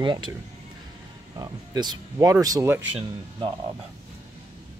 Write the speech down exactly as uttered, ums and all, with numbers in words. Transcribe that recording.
Want to. Um, this water selection knob.